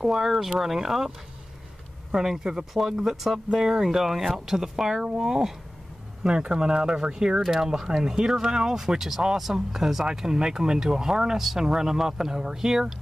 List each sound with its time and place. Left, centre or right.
0.0 s speech: centre
2.1 s speech: centre